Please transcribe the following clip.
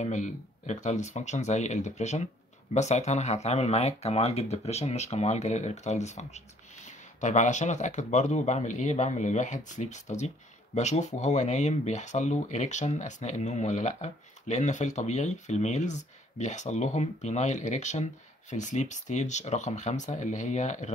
بتعمل erectile dysfunction زي ال depression، بس ساعتها أنا هتعامل معاك كمعالجه depression مش كمعالجه لل erectile dysfunction. طيب علشان اتاكد برضو بعمل إيه؟ بعمل للواحد sleep study، بشوف وهو نايم بيحصل له erection أثناء النوم ولا لا، لأن في الطبيعي في ال males بيحصل لهم penile erection في ال sleep stage رقم 5 اللي هي.